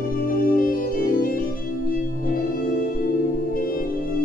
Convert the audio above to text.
(no speech)